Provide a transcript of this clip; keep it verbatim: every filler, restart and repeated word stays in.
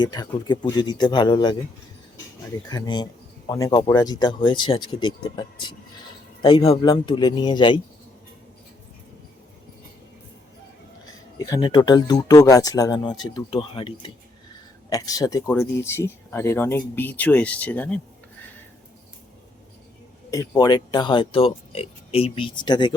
ঠাকুরকে পুজো দিতে ভালো লাগে। আর এখানে অনেক অপরাজিতা হয়েছে আজকে দেখতে পাচ্ছি, তাই ভাবলাম তুলে নিয়ে যাই। এখানে টোটাল দুটো গাছ লাগানো আছে, দুটো হাঁড়িতে একসাথে করে দিয়েছি। আর এর অনেক বীজও এসছে জানেন, এর পরেরটা হয়তো এই বীজটা থেকে।